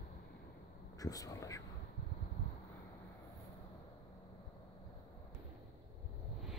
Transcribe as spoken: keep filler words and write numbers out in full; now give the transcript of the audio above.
شوف سبحان الله، شوف.